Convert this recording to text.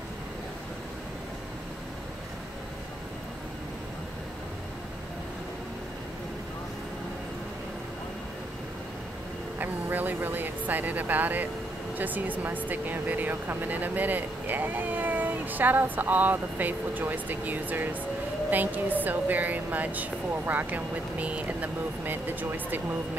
I'm really, really excited about it. Just use my stick in video coming in a minute. Yay! Shout out to all the faithful joystick users. Thank you so very much for rocking with me in the movement, the joystick movement.